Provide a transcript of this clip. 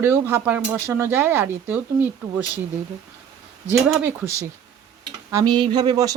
করেও ভাপা বসানো যায়, আর এতেও তুমি একটু বসিয়ে দেবে, যেভাবে খুশি। আমি এইভাবে বসা।